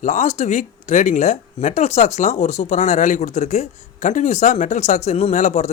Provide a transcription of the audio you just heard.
Last week ட்ரேடிங்கில் metal ஸ்டாக்ஸ்லாம் ஒரு சூப்பரான rally கொடுத்துருக்கு. கண்டினியூஸாக மெட்டல் ஸ்டாக்ஸ் இன்னும் மேலே போகிறதுக்கு.